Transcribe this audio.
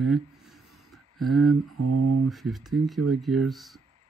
And on 15 kilohertz.